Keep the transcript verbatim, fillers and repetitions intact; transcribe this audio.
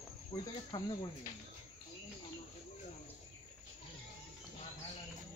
ওইটাকে সামনে করে নেবেন।